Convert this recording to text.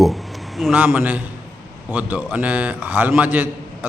નામ અને હોદ્દો અને હાલમાં જે.